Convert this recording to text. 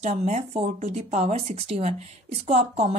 Term है 4 to the power 61, इसको आप कॉमन।